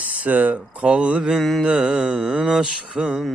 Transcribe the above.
Kalbinden aşkın.